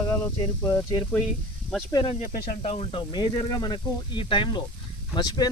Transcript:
చేరిపోయి మసిపేను అని చెప్పేసి అంటూ ఉంటాం. మేజర్గా మనకు ఈ టైంలో మసిపేను.